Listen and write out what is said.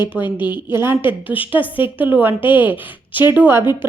అయిపోయింది. ఇలాంటి దుష్ట శక్తులు అంటే చెడు అభిప్రాయం.